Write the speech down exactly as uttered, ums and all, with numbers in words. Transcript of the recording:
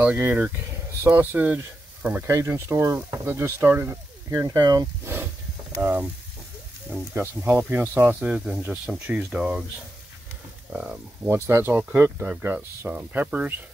Alligator sausage from a Cajun store that just started here in town. Um, and we've got some jalapeno sausage and just some cheese dogs. Um, once that's all cooked, I've got some peppers.